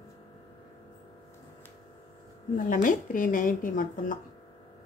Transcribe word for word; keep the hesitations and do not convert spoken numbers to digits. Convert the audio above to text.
எல்லாமே three ninety மட்டும்தான்.